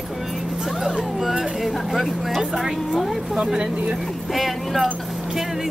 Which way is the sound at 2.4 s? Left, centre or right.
Centre.